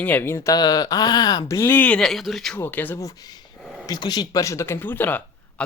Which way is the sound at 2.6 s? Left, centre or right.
Left.